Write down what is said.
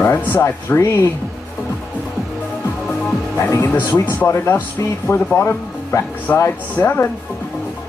Frontside 3. Landing in the sweet spot, enough speed for the bottom. Backside 7.